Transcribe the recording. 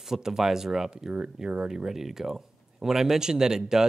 Flip the visor up, you're already ready to go. And when I mentioned that it does